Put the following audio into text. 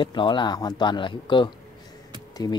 Nó là hoàn toàn là hữu cơ. Thì mình.